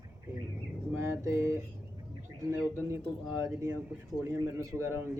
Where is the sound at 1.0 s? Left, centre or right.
Right.